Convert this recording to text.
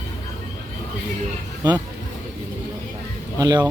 ฮะ นั่นแล้ว